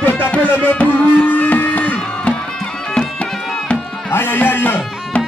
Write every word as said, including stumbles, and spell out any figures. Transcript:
Taper les mains pour lui. Aïe aïe aïe.